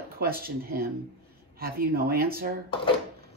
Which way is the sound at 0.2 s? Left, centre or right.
Right.